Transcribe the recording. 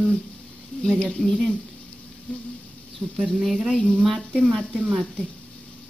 Media, miren, súper negra y mate, mate, mate.